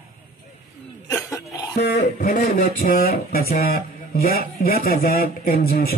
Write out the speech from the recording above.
Thanai match o kaisa yakajak NGO.